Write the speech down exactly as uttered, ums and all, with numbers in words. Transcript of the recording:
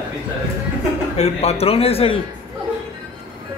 El patrón es el...